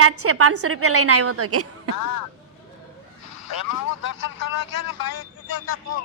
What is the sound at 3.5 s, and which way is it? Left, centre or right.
Speech, left.